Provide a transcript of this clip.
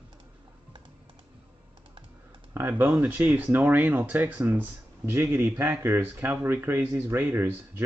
All right, Bone the Chiefs, Noranal Texans, Jiggity Packers, Cavalry Crazies Raiders,